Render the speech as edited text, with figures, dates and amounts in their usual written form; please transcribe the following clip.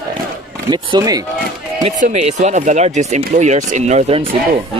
Mitsumi. Mitsumi is one of the largest employers in northern Cebu.